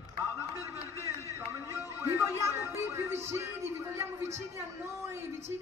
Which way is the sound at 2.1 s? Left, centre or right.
Right.